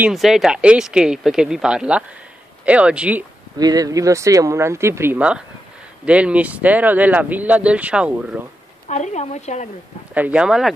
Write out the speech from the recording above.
Z Escape che vi parla e oggi vi mostriamo un'anteprima del mistero della Villa del Ciaurro. Arriviamoci alla grotta. Arriviamo alla